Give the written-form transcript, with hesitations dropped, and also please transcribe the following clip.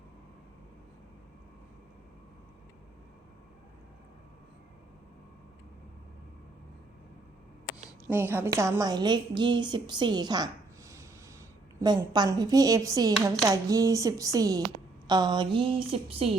นี่ค่ะพี่จ๋าหมายเลข 24 ค่ะ แบ่งปันพี่พี่ FC ค่ะพี่จ๋า24 24